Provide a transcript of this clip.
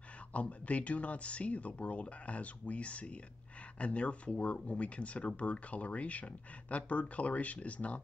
They do not see the world as we see it. And therefore, when we consider bird coloration, that bird coloration is not